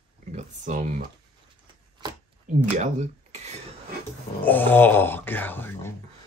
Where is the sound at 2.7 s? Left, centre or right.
Right.